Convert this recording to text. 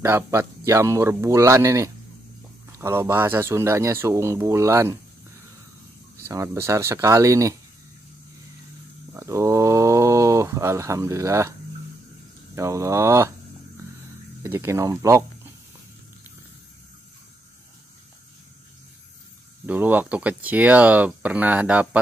Dapat jamur bulan ini. Kalau bahasa Sundanya suung bulan. Sangat besar sekali nih. Aduh, alhamdulillah. Ya Allah. Rezeki nomplok. Dulu waktu kecil pernah dapat.